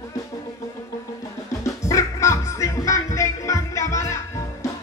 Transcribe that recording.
Bang, sing, bang, ding, bang, da, ba, da.